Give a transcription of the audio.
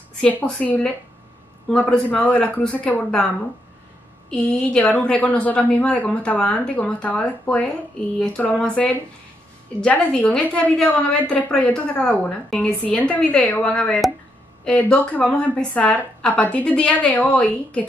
Si es posible, un aproximado de las cruces que bordamos y llevar un récord nosotras mismas de cómo estaba antes y cómo estaba después. Y esto lo vamos a hacer. Ya les digo, en este video van a ver tres proyectos de cada una. En el siguiente video van a ver dos que vamos a empezar a partir del día de hoy, que